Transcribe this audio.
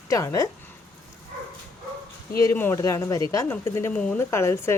ആണ്. ഈ ഒരു മോഡലാണ് വരിക. നമുക്കിതിന്റെ മൂന്ന് കളേഴ്സ്.